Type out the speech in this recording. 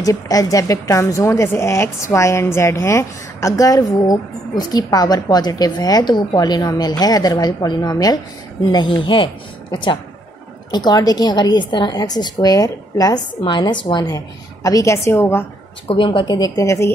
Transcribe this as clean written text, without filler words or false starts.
Algebraic terms हों, जैसे x, Y and Z हैं, अगर वो उसकी पावर पॉजिटिव है तो वो पॉलिनोमियल है, अदरवाइज पॉलिनोमियल नहीं है। अच्छा, एक और देखें, अगर ये इस तरह x square plus minus 1 है, अभी कैसे होगा, इसको भी हम करके देखते हैं। जैसे ये।